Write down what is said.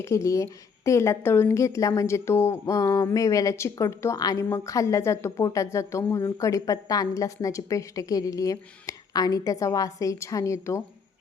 केली आहे. तेलात तळून घेतला म्हणजे तो मेव्याला चिकटतो आणि मग खाल्ला जातो, पोटात जातो, म्हणून कढीपत्ता आणि लसणाची पेस्ट केलेली आहे आणि त्याचा वासही छान येतो.